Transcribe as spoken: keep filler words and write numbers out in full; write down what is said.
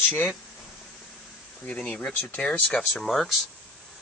Shape. Free of any rips or tears, scuffs or marks.